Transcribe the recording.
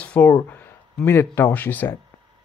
For a minute now, she said.